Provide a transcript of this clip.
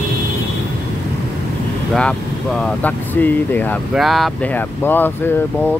Grab taxi, they have Grab, they have bus, boat.